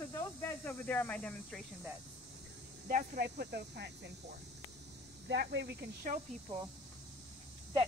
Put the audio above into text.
So those beds over there are my demonstration beds. That's what I put those plants in for. That way we can show people that.